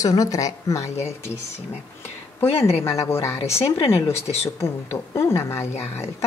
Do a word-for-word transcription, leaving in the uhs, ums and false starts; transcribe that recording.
Sono tre maglie altissime. Poi andremo a lavorare sempre nello stesso punto una maglia alta.